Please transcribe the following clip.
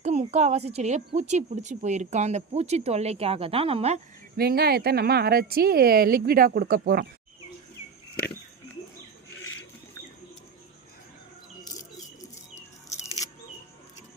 முக்கால்வாசி செடியில் பூச்சி பிடிச்சி போயிருக்கு. அந்த பூச்சி தொல்லைக்காக தான் நம்ம வெங்காயத்தை நம்ம அரைச்சி லிக்விடாக கொடுக்க போகிறோம்.